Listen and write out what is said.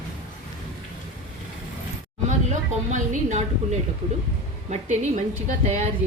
సమ్మర్లో కొమ్మల్ని నాటుకునేటప్పుడు మట్టిని మంచిగా తయారు.